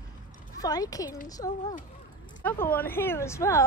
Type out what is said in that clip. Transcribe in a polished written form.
Vikings, oh wow. Another one here as well.